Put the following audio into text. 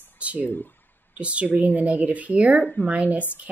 2. Distributing the negative here, minus